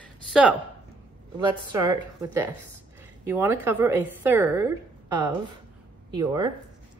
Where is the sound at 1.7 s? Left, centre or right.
Centre.